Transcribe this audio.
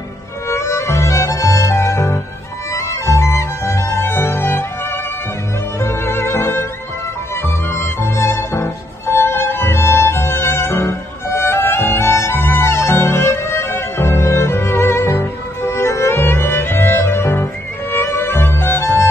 (no speech)